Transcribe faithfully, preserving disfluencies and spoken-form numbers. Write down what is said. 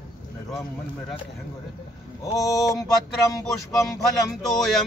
ने राम मन में राखे हैंगो रे। ओम पत्रम पुष्पम फलम तोयम।